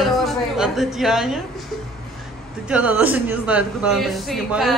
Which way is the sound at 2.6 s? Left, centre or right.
Centre.